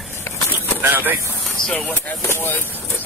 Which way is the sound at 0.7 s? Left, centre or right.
Right.